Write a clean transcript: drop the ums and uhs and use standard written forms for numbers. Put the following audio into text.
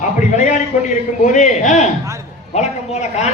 அப்படி விளையாடி கொண்டிருக்கும் போது வழக்கம் போல.